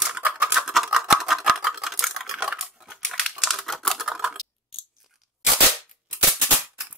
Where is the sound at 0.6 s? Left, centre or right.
Centre.